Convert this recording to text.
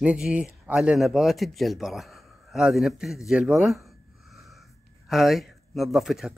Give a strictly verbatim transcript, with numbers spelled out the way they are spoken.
نجي على نبات الجلبرة. هذه نبتة الجلبرة، هاي نظفتها.